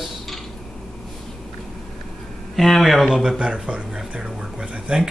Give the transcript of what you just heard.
And we have a little bit better photograph there to work with, I think.